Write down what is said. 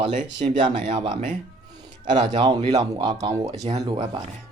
လည်းရှင်းပြနိုင်ရပါမယ်။အဲ့ဒါကြောင့်လေ့လာမှုအားကောင်းဖို့အရမ်းလိုအပ်ပါတယ်။